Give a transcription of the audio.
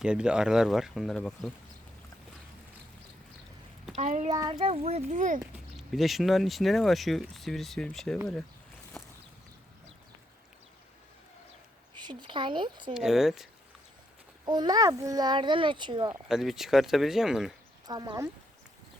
Gel bir de arılar var. Onlara bakalım. Arılarda vız vız. Bir de şunların içinde ne var? Şu sivri sivri bir şey var ya. Şu dikenlerin içinde mi? Evet. Onlar bunlardan açıyor. Hadi bir çıkartabilecek misin bunu? Tamam.